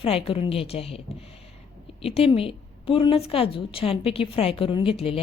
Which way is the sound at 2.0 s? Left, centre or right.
Left.